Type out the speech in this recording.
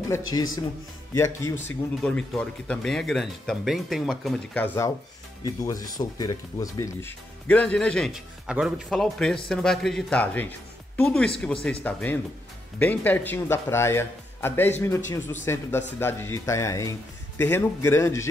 Completíssimo. E aqui o segundo dormitório, que também é grande. Também tem uma cama de casal e duas de solteira aqui, duas beliches. Grande, né, gente? Agora eu vou te falar o preço, você não vai acreditar, gente. Tudo isso que você está vendo, bem pertinho da praia, a 10 minutinhos do centro da cidade de Itanhaém, terreno grande.